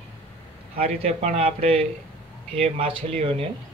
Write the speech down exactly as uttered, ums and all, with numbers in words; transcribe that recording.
આ રીતે પણ આપણે એ માછલીઓને.